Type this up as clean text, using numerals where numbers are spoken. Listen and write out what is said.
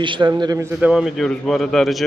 İşlemlerimize devam ediyoruz. Bu arada aracın